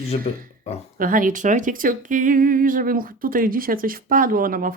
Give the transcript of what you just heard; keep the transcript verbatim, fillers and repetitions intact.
Żeby... O. Kochani, trzymajcie kciuki, żeby mu tutaj dzisiaj coś wpadło. Ona ma.